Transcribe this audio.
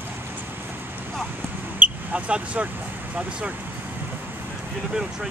Outside the circle. Outside the circle. You're in the middle, Trey.